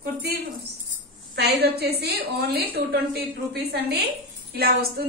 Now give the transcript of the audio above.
Kurti price వచ్చేసి only 220 rupees అండి. ఇలా వస్తుంది.